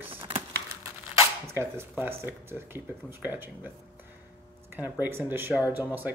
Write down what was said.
It's got this plastic to keep it from scratching, but it kind of breaks into shards almost like